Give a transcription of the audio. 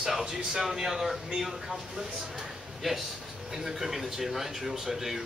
Do you sell any other meal accompaniments? Yes, in the Cookinatin range we also do